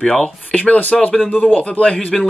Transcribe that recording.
be off. Ismaila Sarr's been another Watford player who's been